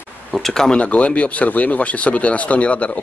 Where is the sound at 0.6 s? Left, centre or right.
Left.